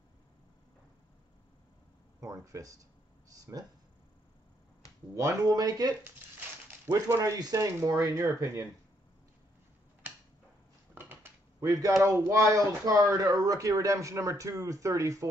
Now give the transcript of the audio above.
Hornqvist, Smith. One will make it. Which one are you saying, Maury, in your opinion? We've got a wild card, a rookie redemption number 234.